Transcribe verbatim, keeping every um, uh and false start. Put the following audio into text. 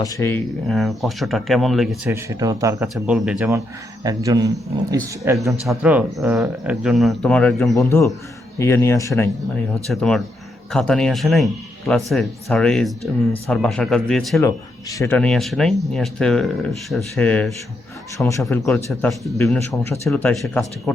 সেই আহ, কষ্টটা কেমন লেগেছে সেটাও তার কাছে বলবে। যেমন একজন ইস- একজন ছাত্র, আহ, একজন তোমার একজন বন্ধু ইয়ে নিয়ে আসে নাই, মানে হচ্ছে তোমার খাতা নিয়ে আসে নাই ক্লাসে, স্যার স্যার বাসার কাজ দিয়েছিল, সেটা নিয়ে আসে নাই, নিয়ে আসতে সে- সে সমস্যা ফিল করেছে, তার বিভিন্ন সমস্যা ছিল, তাই সে কাজটি।